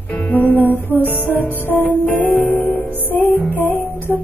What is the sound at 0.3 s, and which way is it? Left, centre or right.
Music, left.